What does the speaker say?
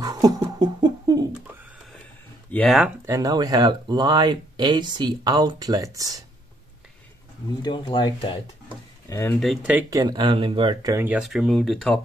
Yeah, and now we have live AC outlets. We don't like that. And they taken an inverter and just removed the top.